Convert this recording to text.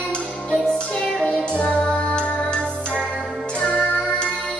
It's cherry blossom time.